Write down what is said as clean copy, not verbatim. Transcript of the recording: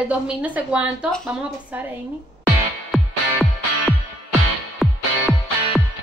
El 2000 no sé cuánto. Vamos a posar, Amy.